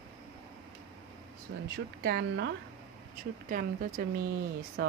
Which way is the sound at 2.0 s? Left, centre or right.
Right.